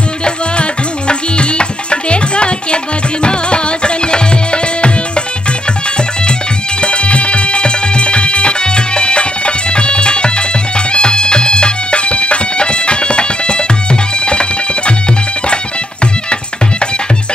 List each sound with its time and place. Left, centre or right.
0.2 s music: left
6.8 s music: left